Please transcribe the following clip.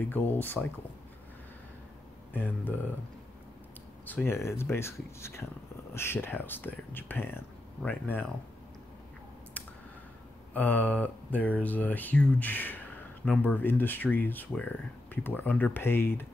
Big ol' cycle. And so yeah, it's basically just kind of a shithouse there in Japan right now. There's a huge number of industries where people are underpaid.